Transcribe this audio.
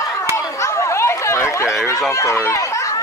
Okay, he was on third.